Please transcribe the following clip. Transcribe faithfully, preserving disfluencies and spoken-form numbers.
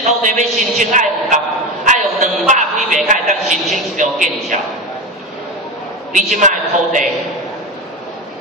土地欲申请爱有达，爱用两百几坪才会当申请一张建照。你这摆的土地。